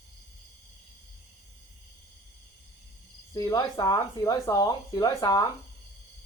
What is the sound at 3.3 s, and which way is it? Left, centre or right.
Speech, centre.